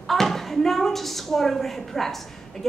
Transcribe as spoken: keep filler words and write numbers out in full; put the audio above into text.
Up and now into squat overhead press. Again,